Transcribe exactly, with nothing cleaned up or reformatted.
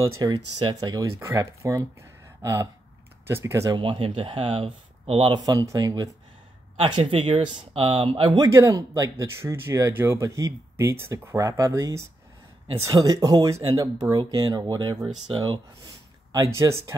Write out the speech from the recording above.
Military sets, I always grab it for him, uh, just because I want him to have a lot of fun playing with action figures. Um, I would get him like the true G I. Joe, but he beats the crap out of these, and so they always end up broken or whatever. So I just